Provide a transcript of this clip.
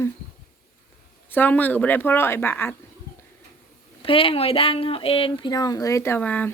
สองมื้อก็บ่ได้พอ100 บาท แพงไว้ดังเฮาเองพี่น้องเอ้ยแต่ว่า